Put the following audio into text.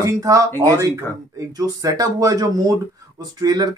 था और एक जो सेटअप हुआ है, जो मूड उस ट्रेलर।